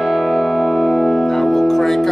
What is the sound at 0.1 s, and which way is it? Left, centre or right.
Music, centre.